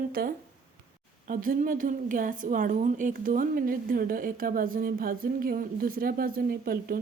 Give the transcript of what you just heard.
अधूनमधून गॅस वाढवून 1-2 मिनिट धिरडं एका बाजूने भाजून घेऊन दुसऱ्या बाजूने पलटून.